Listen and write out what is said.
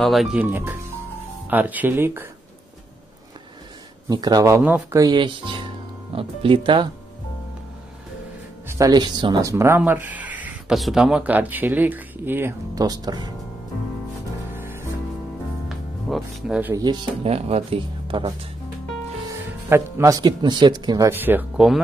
Холодильник Арчелик. Микроволновка есть. Вот плита. Столешница у нас мрамор. Посудомойка Арчелик и тостер. Вот даже есть для воды аппарат. Москитные сетки во всех комнатах.